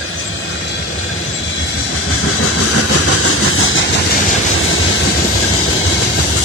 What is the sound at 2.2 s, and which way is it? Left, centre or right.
Vehicle, left.